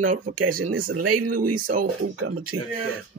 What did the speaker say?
Notification. This is Lady Louise Soul Food coming to you.